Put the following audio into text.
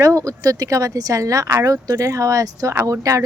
উত্তর দিকে আমাদের জানলা, আরও উত্তরের হাওয়া আসতো, আগুনটা আরও।